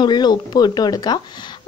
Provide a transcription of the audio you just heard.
ഉള്ളു ഉപ്പ് ഇട്ട് കൊടുക്കുക.